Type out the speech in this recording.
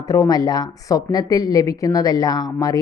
മാത്രവുമല്ല, സ്വപ്നത്തിൽ ലഭിക്കുന്നതല്ല.